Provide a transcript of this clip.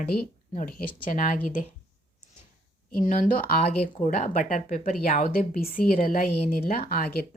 ನೋಡಿ ಎಷ್ಟು ಚೆನ್ನಾಗಿದೆ. ಇನ್ನೊಂದು ಹಾಗೆ ಕೂಡ ಬಟರ್ ಪೇಪರ್ ಯಾವುದೇ ಬಿಸಿ ಇರಲ್ಲ, ಏನಿಲ್ಲ, ಹಾಗೆ.